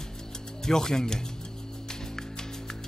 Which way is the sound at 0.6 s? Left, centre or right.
Centre.